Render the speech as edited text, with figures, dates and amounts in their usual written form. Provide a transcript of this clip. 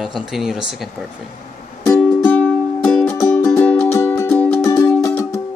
I'll continue the second part for you.